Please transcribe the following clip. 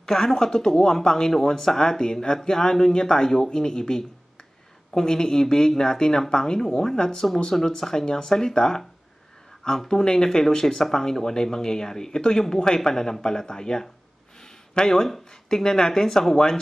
Gaano katotoo ang Panginoon sa atin at gaano niya tayo iniibig. Kung iniibig natin ang Panginoon at sumusunod sa kanyang salita, ang tunay na fellowship sa Panginoon ay mangyayari. Ito yung buhay pananampalataya. Ngayon, tignan natin sa Juan.